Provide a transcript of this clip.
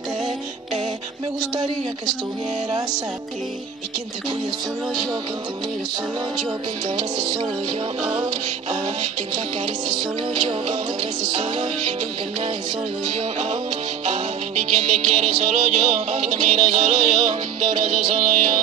Me gustaría que estuvieras aquí. Y quien te cuida solo yo, quien te mira solo yo, quien te abraza solo yo, oh, oh. Quien te acaricia solo yo, quien te besa solo yo, nunca nadie solo yo, oh, oh. Y quien te quiere solo yo, quien te mira solo yo, te abraza solo yo.